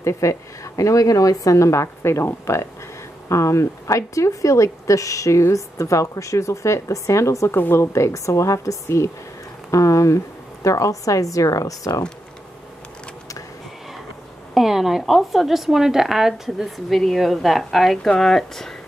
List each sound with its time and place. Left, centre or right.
0.0 s a woman's voice: left
14.5 s speech: centre